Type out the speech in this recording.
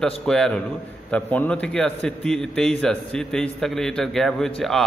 Square হলো। তা পণ্য থেকে আসছে 23 আসছে, 23 থাকলে এটার গ্যাপ হয়েছে।